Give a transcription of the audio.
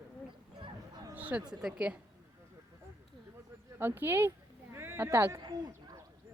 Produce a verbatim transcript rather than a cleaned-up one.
Що це таке? Окей? А так.